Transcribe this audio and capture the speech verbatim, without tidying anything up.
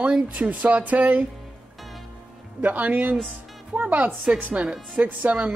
Going to saute the onions for about six minutes, six, seven